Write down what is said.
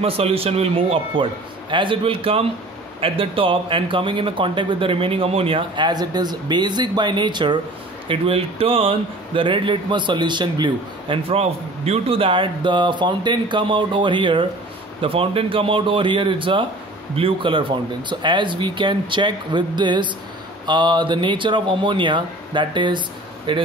Solution will move upward. As it will come at the top and coming in a contact with the remaining ammonia, as it is basic by nature, it will turn the red litmus solution blue. And due to that, the fountain come out over here. The fountain come out over here, it's a blue color fountain. So as we can check with this, the nature of ammonia, that is, it